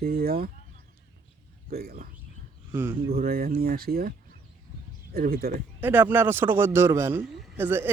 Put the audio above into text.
কই গেল, ঘুরাইয়া নিয়ে আসিয়া এর ভিতরে। এটা আপনি আরো ছোট করে ধরবেন, এই যে।